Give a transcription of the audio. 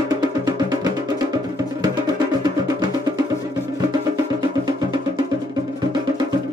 (no speech)